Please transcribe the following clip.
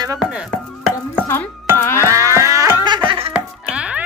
Maiba phano? Ham.